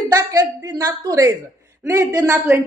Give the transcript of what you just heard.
Daquele de natureza. Liso de natureza.